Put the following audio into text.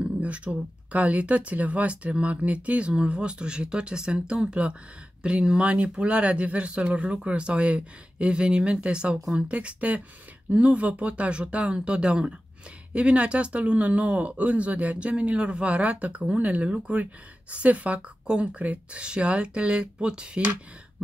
Eu știu, calitățile voastre, magnetismul vostru și tot ce se întâmplă prin manipularea diverselor lucruri sau evenimente sau contexte, nu vă pot ajuta întotdeauna. Ei bine, această lună nouă în zodia Gemenilor vă arată că unele lucruri se fac concret și altele pot fi